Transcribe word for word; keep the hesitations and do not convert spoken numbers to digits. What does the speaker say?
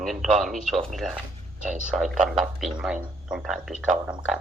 เงินทองมีโชคมีลาภใจซอยต้อนรับปีใหม่ลงท้ายปีเก่านำกัน